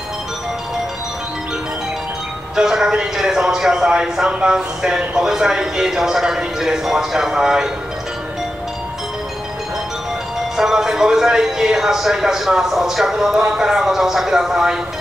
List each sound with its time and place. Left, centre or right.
2.5 s a man's voice: centre
10.5 s speech: centre